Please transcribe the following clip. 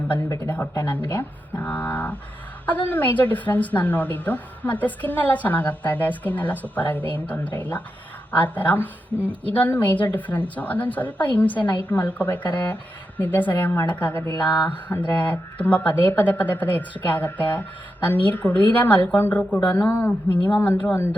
ಬಂದುಬಿಟ್ಟಿದೆ ಹೊಟ್ಟೆ ನನಗೆ. ಅದೊಂದು ಮೇಜರ್ ಡಿಫ್ರೆನ್ಸ್ ನಾನು ನೋಡಿದ್ದು. ಮತ್ತು ಸ್ಕಿನ್ನೆಲ್ಲ ಚೆನ್ನಾಗಾಗ್ತಾಯಿದೆ, ಸ್ಕಿನ್ನೆಲ್ಲ ಸೂಪರಾಗಿದೆ, ಏನು ತೊಂದರೆ ಇಲ್ಲ ಆ ಥರ. ಇದೊಂದು ಮೇಜರ್ ಡಿಫ್ರೆನ್ಸು. ಅದೊಂದು ಸ್ವಲ್ಪ ಹಿಂಸೆ, ನೈಟ್ ಮಲ್ಕೋಬೇಕಾದ್ರೆ ನಿದ್ದೆ ಸರಿಯಾಗಿ ಮಾಡೋಕ್ಕಾಗೋದಿಲ್ಲ. ಅಂದರೆ ತುಂಬ ಪದೇ ಪದೇ ಪದೇ ಪದೇ ಎಚ್ಚರಿಕೆ ಆಗುತ್ತೆ. ನಾನು ನೀರು ಕುಡಿಯದೆ ಮಲ್ಕೊಂಡ್ರೂ ಕೂಡ ಮಿನಿಮಮ್ ಅಂದರೂ ಒಂದು.